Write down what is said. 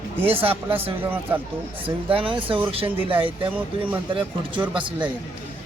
देश आपला संविधानात चालतो, संविधानाने संरक्षण दिलं आहे, त्यामुळे तुम्ही मंत्रालय खुर्चीवर बसले आहे.